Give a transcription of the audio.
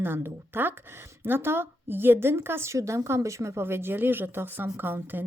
Na dół, tak? No to jedynka z siódemką byśmy powiedzieli, że to są kąty.